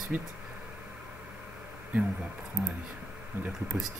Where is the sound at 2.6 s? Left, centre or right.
Right.